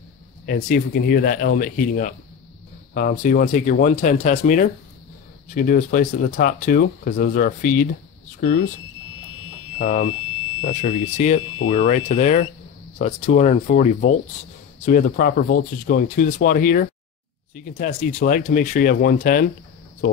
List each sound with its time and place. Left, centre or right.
0.5 s speech: left
9.8 s speech: left